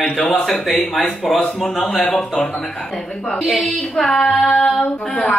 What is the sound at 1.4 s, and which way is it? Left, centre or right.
A woman's voice, centre.